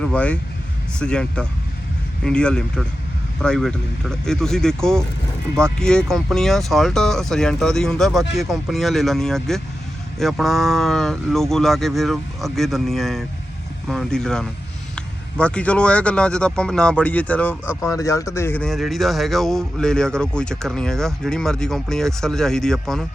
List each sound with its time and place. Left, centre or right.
0.0 s speech: centre